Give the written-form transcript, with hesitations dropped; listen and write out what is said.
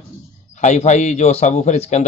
Hi fi जो subwoofer इसके अंदर।